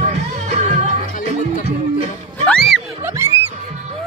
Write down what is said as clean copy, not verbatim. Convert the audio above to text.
Nakalimot ka pero.